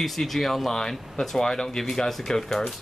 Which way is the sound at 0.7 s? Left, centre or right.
Centre.